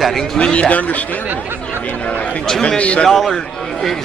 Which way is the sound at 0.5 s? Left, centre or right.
Left.